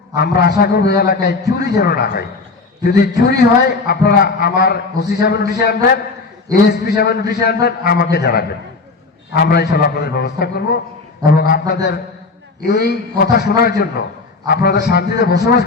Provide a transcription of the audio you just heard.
আমরা আশা করবো এই এলাকায় চুরি যেন না হয়। যদি চুরি হয় আপনারা আমার ওসি সাহেবের নোটিশে আনবেন, এএসপি সাহেবের নোটিশে আনবেন, আমাকে জানাবেন। আমরা ইনশাল্লাহ আপনাদের ব্যবস্থা করব। এবং আপনাদের এই কথা শোনার জন্য, আপনাদের শান্তিতে বসবাস।